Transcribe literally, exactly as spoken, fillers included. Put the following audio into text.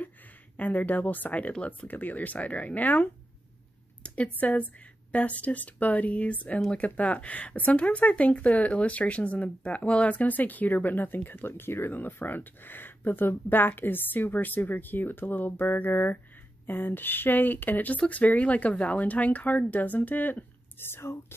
And they're double-sided. Let's look at the other side right now. It says bestest buddies, and look at that. Sometimes I think the illustrations in the back, well, I was gonna say cuter, but nothing could look cuter than the front. But the back is super, super cute with the little burger and shake, and it just looks very like a Valentine card, doesn't it? So cute.